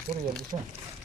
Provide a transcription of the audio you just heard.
Buraya geldi.